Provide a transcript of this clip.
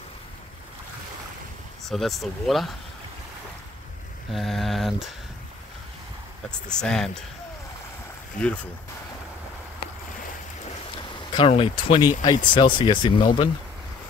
So that's the water and that's the sand. Beautiful. Currently 28 Celsius in Melbourne.